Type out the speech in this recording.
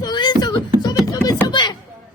Sobe, sobe, sobe, sobe.